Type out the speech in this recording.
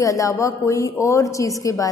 अलावा कोई और चीज़ के बारे।